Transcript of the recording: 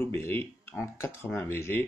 Blueberry en 80 VG.